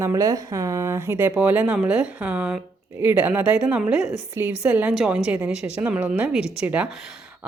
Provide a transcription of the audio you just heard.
നമ്മൾ ഇതേപോലെ നമ്മൾ ഇടുക. അതായത് നമ്മൾ സ്ലീവ്സ് എല്ലാം ജോയിൻ ചെയ്തതിന് ശേഷം നമ്മളൊന്ന് വിരിച്ചിടുക.